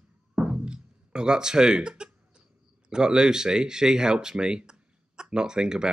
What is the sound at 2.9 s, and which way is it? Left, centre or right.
Speech, centre.